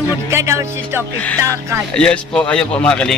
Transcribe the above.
Ka daw si Tokistakan. Yes po, kayo po mga kalingap.